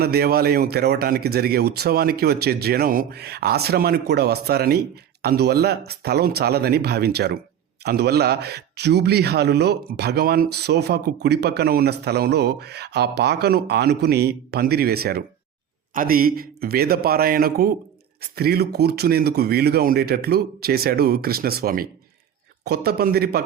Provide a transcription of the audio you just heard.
దేవాలయం తెరవటానికి జరిగే ఉత్సవానికి వచ్చే జనం ఆశ్రమానికి కూడా వస్తారని, అందువల్ల స్థలం చాలదని భావించారు. అందువల్ల జూబ్లీ హాలులో భగవాన్ సోఫాకు కుడి పక్కన ఉన్న స్థలంలో ఆ పాకను ఆనుకుని పందిరి వేశారు. అది వేదపారాయణకు, స్త్రీలు కూర్చునేందుకు వీలుగా ఉండేటట్లు చేశాడు కృష్ణస్వామి. కొత్త పందిరి.